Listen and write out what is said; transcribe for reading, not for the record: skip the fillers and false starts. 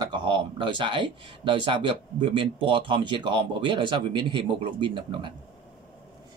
ក្រហមដោយសារអី? ដោយសារវាមានពណ៌ធម្មជាតិក្រហមរបស់វា ដោយសារវាមាន hemoglobin នៅក្នុងហ្នឹង។